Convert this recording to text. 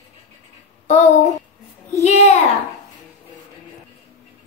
Oh, yeah.